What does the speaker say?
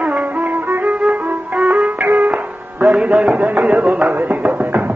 தனி தனி தனி த ப ம க ரி க.